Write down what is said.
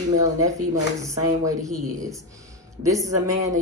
Female, and that female is the same way that he is. This is a man that